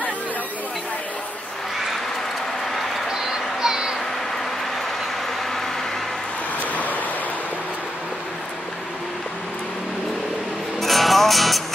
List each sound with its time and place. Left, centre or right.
3.1 s a sound: centre
6.7 s vehicle: left
10.8 s music: centre